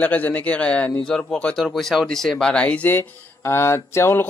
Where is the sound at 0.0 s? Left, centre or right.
Centre.